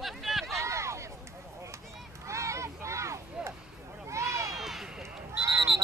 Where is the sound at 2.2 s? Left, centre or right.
Right.